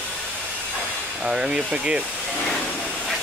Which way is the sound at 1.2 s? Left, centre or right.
Centre.